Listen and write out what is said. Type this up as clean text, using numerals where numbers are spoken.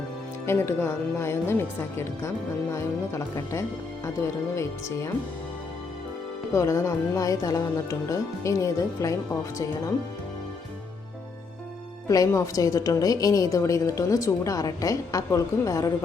എന്നിട്ട് നന്നായി ഒന്ന് മിക്സാക്കി എടുക്കാം. നന്നായി ഒന്ന് തിളക്കട്ടെ, അതുവരെ ഒന്ന് വെയിറ്റ് ചെയ്യാം. ഇപ്പോൾ അത് നന്നായി തിള വന്നിട്ടുണ്ട്. ഇനി ഇത് ഫ്ലെയിം ഓഫ് ചെയ്യണം. ഫ്ലെയിം ഓഫ് ചെയ്തിട്ടുണ്ട്. ഇനി ഇതിവിടെ ഇരുന്നിട്ടൊന്ന് ചൂടാറട്ടെ. അപ്പോഴേക്കും വേറൊരു